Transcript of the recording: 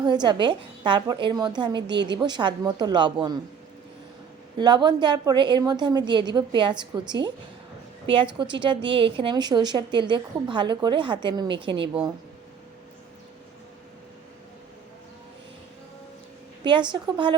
হয়ে যাবে। তারপর এর মধ্যে আমি দিয়ে দিব স্বাদ মতো লবণ। লবণ দেওয়ার পরে এর মধ্যে আমি দিয়ে দিব পেঁয়াজ কুচি। পেঁয়াজ কুচিটা দিয়ে এখানে আমি সরিষার তেল দিয়ে খুব ভালো করে হাতে আমি মেখে নিব। পেঁয়াজটা খুব ভালো।